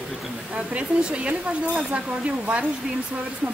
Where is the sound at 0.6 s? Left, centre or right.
Right.